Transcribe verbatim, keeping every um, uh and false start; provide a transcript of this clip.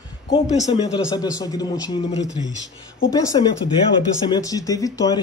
Qual o pensamento dessa pessoa aqui do montinho número três? O pensamento dela é o pensamento de ter vitórias.